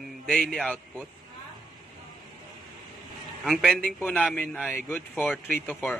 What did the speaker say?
Daily output. Ang pending po namin ay good for 3 to 4.